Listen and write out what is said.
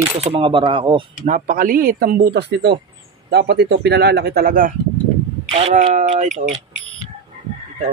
Dito sa mga barako. Napakaliit ng butas nito. Dapat ito pinalalaki talaga para ito.